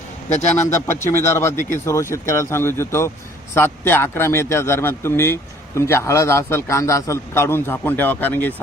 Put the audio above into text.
त्याच्यानंतर पश्चिम विदर्भात देखील सर्व शेतकऱ्याला सांगू इच्छितो, 7 ते 11 मे त्या दरम्यान तुम्ही तुमच्या हळद असेल, कांदा असेल, काढून झाकून ठेवा, कारण की.